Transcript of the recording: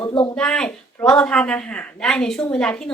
ลดลงได้ เพราะว่าเราทานอาหารได้ในช่วงเวลาที่